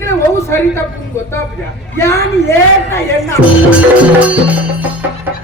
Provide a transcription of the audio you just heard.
ಅವು ಸರಿ ತಪ್ಪು ಗೊತ್ತಾಪುಜ. ಯಾನ್ ಏನ ಎಣ್ಣ.